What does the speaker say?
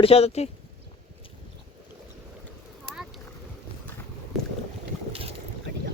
પડશે.